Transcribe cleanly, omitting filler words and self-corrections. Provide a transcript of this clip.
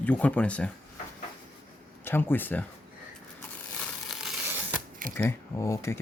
욕할 뻔했어요. 참고 있어요. 오케이, 오케이.